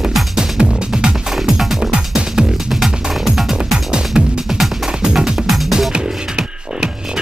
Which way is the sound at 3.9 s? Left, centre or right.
Centre.